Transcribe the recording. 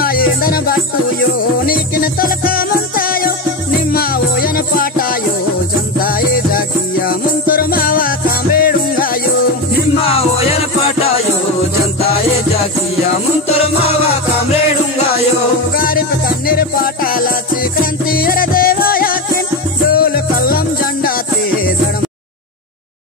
इंदन बट्टुयो, नीकिन तलका मंतायो, निम्मा ओयन पाटायो, जनताये जाकिया मुंतोर मावा कामरेड उंगायो। निम्मा ओयन पाटायो, जनताये जाकिया मुंतोर मावा कामरेड उंगायो। गारिप कन्नीर पाटालाची क्रांति अर देवायाकिन, डोल कल्लम झंडा ते धड़म।